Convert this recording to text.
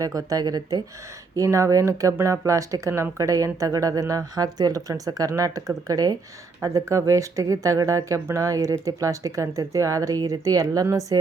ಗೊತ್ತಾಗಿರುತ್ತೆ. ಈ ನಾವೇನು ಕಬ್ಬಿಣ, ಪ್ಲಾಸ್ಟಿಕ್ ನಮ್ಮ ಕಡೆ ಏನು ತಗಡು ಅದನ್ನು ಹಾಕ್ತೀವಲ್ಲ ಫ್ರೆಂಡ್ಸ್, ಕರ್ನಾಟಕದ ಕಡೆ ಅದಕ್ಕೆ ವೇಸ್ಟಿಗೆ ತಗಡ, ಕಬ್ಬಿಣ, ಈ ರೀತಿ ಪ್ಲಾಸ್ಟಿಕ್ ಅಂತಿರ್ತೀವಿ. ಆದರೆ ಈ ರೀತಿ ಎಲ್ಲನೂ.